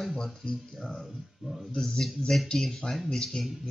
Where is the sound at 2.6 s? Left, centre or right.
Centre.